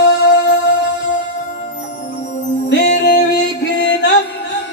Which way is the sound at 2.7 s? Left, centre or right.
Left.